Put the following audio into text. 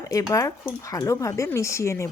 এবার খুব ভালোভাবে মিশিয়ে নেব।